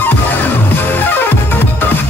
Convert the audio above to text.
(no speech)